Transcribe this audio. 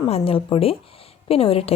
മഞ്ഞൾപ്പൊടി, പിന്നെ ഒരു